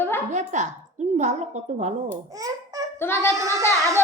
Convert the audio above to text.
বেটা তুমি ভালো, কত ভালো। তোমাকে আদর।